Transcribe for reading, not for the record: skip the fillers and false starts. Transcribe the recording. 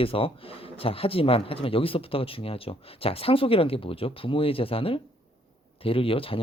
그래서 자, 하지만 여기서부터가 중요하죠. 자, 상속이란 게 뭐죠? 부모의 재산을 대를 이어 자녀.